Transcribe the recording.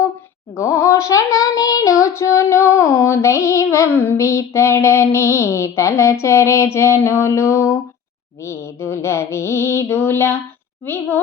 ఘోషణ నిడుచును దైవం బితడని తలచరే జనులు. వీధుల వీధుల.